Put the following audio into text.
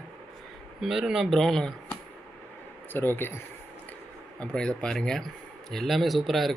மெரூனா ப்ரௌனா? சரி, ஓகே. அப்புறம் இதை பாருங்கள், எல்லாமே சூப்பராக இருக்கும்.